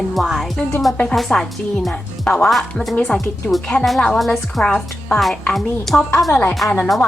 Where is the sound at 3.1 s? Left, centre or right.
Left.